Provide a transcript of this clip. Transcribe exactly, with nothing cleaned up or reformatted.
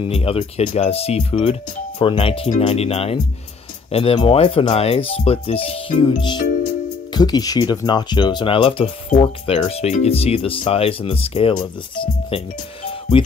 And the other kid got seafood for nineteen ninety-nine. And then my wife and I split this huge cookie sheet of nachos, and I left a fork there so you could see the size and the scale of this thing. We